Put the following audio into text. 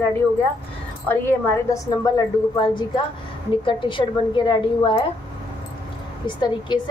Ready हो गया। और ये हमारे 10 नंबर लड्डू गोपाल जी का निक्कर टी शर्ट बन के रेडी हुआ है इस तरीके से।